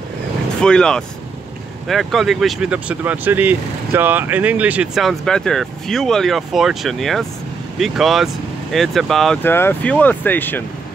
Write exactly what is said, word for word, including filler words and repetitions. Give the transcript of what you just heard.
Twój los. No jakkolwiek byśmy to przetłumaczyli, to in English it sounds better. Fuel your fortune, yes? Because it's about a fuel station.